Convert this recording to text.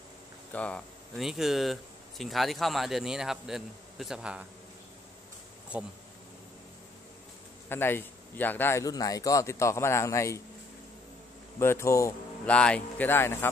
ก็อันนี้คือสินค้าที่เข้ามาเดือนนี้นะครับ เดือนพฤษภาคม ท่านใดอยากได้รุ่นไหนก็ติดต่อเข้ามาทางใน เบอร์โทรไลน์ก็ได้นะครับ